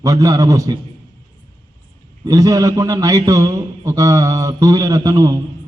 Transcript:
వడ్లు అరబోసారు. తెలిసి వెళ్ళకుండా నైట్ ఒక టూ వీలర్ అతను